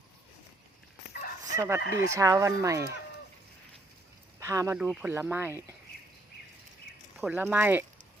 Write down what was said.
สวัสดีเช้าวันใหม่ พามาดูผลไม้ ผลไม้